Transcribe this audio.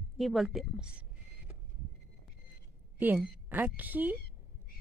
Y volteamos. Bien, aquí.